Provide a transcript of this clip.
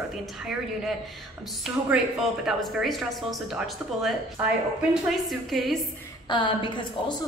The entire unit. I'm so grateful, but that was very stressful, so dodge the bullet. I opened my suitcase because also